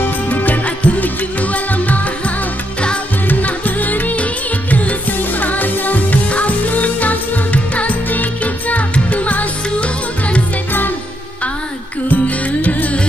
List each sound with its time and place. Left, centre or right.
0.0 s music: left
12.1 s music: left